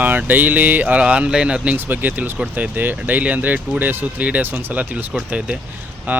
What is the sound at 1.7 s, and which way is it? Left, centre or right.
Speech, right.